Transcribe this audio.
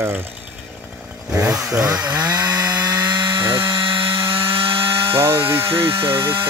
Yes, sir. That's quality tree service.